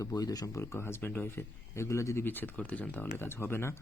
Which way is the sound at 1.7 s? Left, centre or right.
Left.